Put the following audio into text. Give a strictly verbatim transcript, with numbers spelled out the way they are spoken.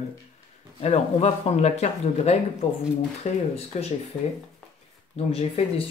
Alors, on va prendre la carte de Greg pour vous montrer ce que j'ai fait. Donc, j'ai fait des